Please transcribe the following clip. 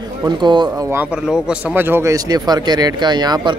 उनको वहाँ पर लोगों को समझ हो गई, इसलिए फ़र्क है रेट का। यहाँ पर।